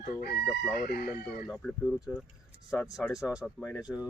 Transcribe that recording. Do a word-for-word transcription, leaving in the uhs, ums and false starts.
तो एकदा फ्लावरिंग नंतर आपल्या पेरूचं सात साडेसहा सात महिन्याचं.